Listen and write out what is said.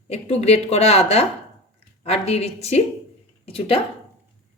একটু গ্রেট করা আদা, আর দিয়ে দিচ্ছি কিছুটা।